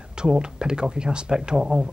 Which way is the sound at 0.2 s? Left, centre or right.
Right.